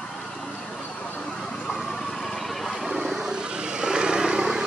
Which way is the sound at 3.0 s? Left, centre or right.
Centre.